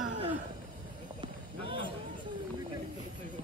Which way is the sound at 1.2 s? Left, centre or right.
Right.